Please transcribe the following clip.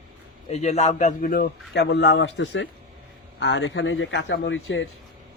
এই যে লাউ গাছগুলো কেবল লাউ আসতেছে। আর এখানে যে কাঁচামরিচের